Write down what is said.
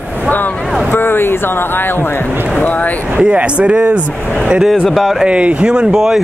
Furries on an island, right? Yes, it is. It is about a human boy.